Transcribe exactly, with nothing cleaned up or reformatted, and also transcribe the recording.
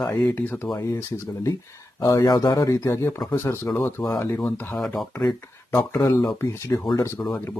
I I ಟಿಸ್ ಅಥವಾ I I S ಗಳಲ್ಲಿ ಯಾವ್ದಾರ ರೀತಿಯಾಗಿ ಪ್ರೊಫೆಸರ್ಸ್ಗಳು ಅಥವಾ ಅಲ್ಲಿರುವಂತಹ doctorate doctoral P H D ಹೋಲ್ಡರ್ಸ್ಗಳು ಆಗಿರ್ಬೋದು.